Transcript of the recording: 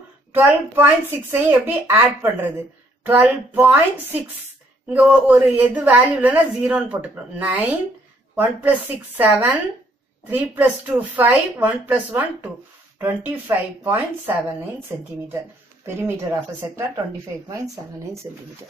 12.6 எப்படி ஆட் பண்றது? 12.6 இங்க ஒரு எது வேல்யூ இல்லைன்னா 0ன்னு போட்டுக்கணும். 9 1 plus 6 7 3 plus 2 5 1 plus 1 2 25.79 centimeter. Perimeter of a sector 25.79 centimeter.